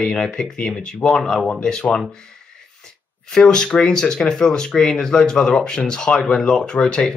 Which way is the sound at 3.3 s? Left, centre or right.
Centre.